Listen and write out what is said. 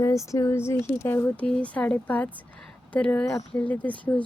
Sleeves ही काय होती 5.5, तर आपल्याला ते स्लीव्ज.